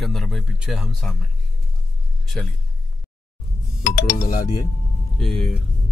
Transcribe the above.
अंदर भाई पीछे हम सामने। चलिए पेट्रोल डला दिए ये।